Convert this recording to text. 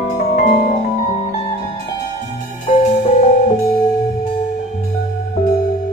(no speech)